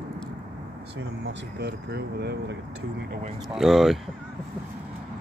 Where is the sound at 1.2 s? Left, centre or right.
Right.